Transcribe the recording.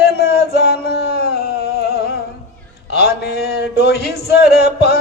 न जाण, आने डोही सरपण।